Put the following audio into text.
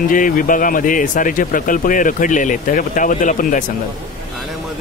जे विभागामध्ये SRAचे प्रकल्प काही रखडलेले आहेत, त्याबद्दल आपण काय सांगाल? ठाण्यामध्ये.